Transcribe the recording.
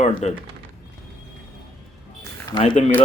वाटतात. नाही तर.